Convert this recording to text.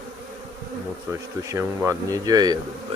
Bo coś tu się ładnie dzieje, bym.